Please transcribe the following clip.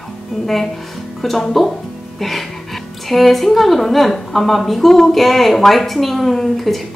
근데 그 정도? 네. 제 생각으로는 아마 미국의 whitening 그 제품.